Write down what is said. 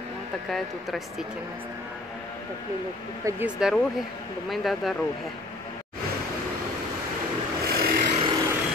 Вот такая тут растительность. Так, Лилю, уходи с дороги, бо мы до дороги.